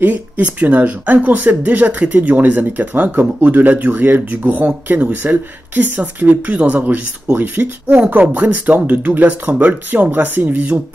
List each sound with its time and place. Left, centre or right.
0.0 s speech: right